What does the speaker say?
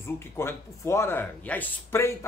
Suzuki correndo por fora e a espreita.